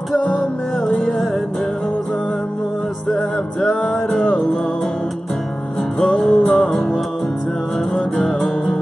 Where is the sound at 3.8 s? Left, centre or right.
Left.